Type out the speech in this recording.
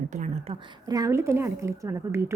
അടുപ്പിലാണ് കേട്ടോ. രാവിലെ തന്നെ അടുക്കളയ്ക്ക് വന്നപ്പോൾ ബീറ്റ്റൂട്ട്.